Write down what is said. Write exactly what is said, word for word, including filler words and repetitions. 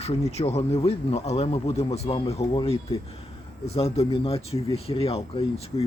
Що нічого не видно, але ми будемо з вами говорити за домінацію віхіря української.